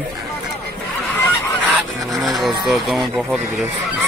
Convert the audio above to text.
Normal qazlardır, amma bahadır biraz.